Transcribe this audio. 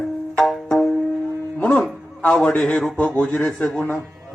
म्हणून आवडे हे रूप गोजिरेचे गुण.